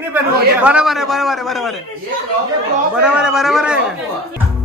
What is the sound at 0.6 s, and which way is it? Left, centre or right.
A man's voice, centre.